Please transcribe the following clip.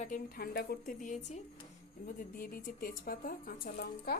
এটাকে আমি ঠান্ডা করতে দিয়েছি। এর মধ্যে দিয়ে দিয়েছি তেজপাতা, কাঁচা লঙ্কা।